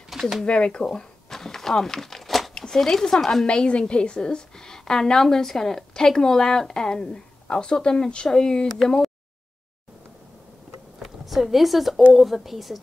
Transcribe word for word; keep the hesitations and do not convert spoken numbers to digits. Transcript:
Which is very cool. Um, so these are some amazing pieces, and now I'm just gonna take them all out and I'll sort them and show you them all. So this is all the pieces.